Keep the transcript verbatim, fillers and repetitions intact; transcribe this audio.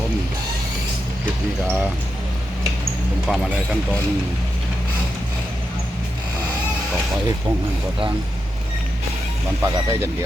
ผม คลิปนี้ก็ ผมพามาเลยขั้นตอน อ่าต่อไปของงานก่อสร้าง บ้านปากกาไส้จันเดียว.